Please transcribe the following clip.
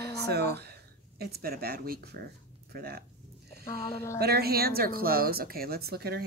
So it's been a bad week for that. But her hands are closed. Okay, let's look at her